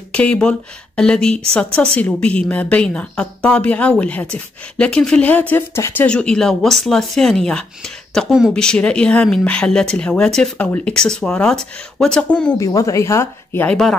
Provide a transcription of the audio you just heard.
كيبل الذي ستصل به ما بين الطابعة والهاتف، لكن في الهاتف تحتاج إلى وصلة ثانية تقوم بشرائها من محلات الهواتف أو الإكسسوارات وتقوم بوضعها، هي عبارة.